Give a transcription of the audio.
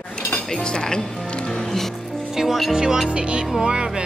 Are you sad? She wants to eat more of it.